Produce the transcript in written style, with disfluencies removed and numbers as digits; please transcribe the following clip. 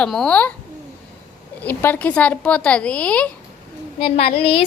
ఇప్పటికి సరిపోతుంది. నేను మళ్ళీ.